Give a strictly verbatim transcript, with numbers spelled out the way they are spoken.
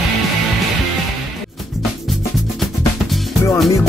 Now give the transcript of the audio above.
Meu amigo.